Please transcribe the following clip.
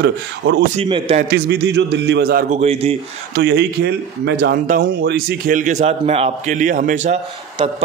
और उसी में 33 भी थी जो दिल्ली बाज़ार को गई थी। तो यही खेल मैं जानता हूँ और इसी खेल के साथ मैं आपके लिए हमेशा तत्पर।